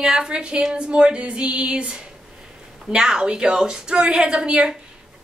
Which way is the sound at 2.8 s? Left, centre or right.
Centre.